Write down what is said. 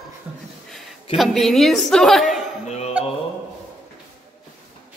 Convenience store? No.